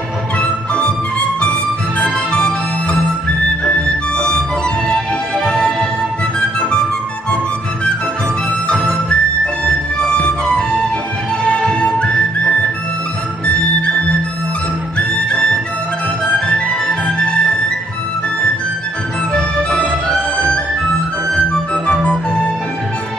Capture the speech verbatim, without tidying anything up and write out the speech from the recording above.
(no speech)